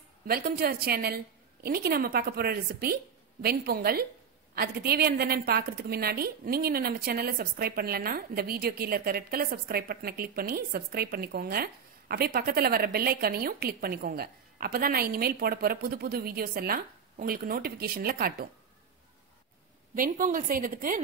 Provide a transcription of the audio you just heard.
Welcome to our channel. இன்னைக்கு நம்ம பார்க்க போற ரெசிபி வெண்பொங்கல். அதுக்கு தேவையானது என்னன்னு பார்க்கறதுக்கு முன்னாடி நீங்க இன்னும் நம்ம சேனலை சப்ஸ்கிரைப் பண்ணலன்னா இந்த வீடியோ கீழே இருக்க red colour subscribe பட்டனை கிளிக் பண்ணி சப்ஸ்கிரைப் பண்ணிக்கோங்க. அப்படியே பக்கத்துல வர பெல் ஐக்கானையும் கிளிக் பண்ணிக்கோங்க. அப்பதான் நான் இனிமேல் போட போற புது புது வீடியோஸ் எல்லாம் உங்களுக்கு நோட்டிபிகேஷன்ல காட்டும். வெண்பொங்கல் செய்யறதுக்கு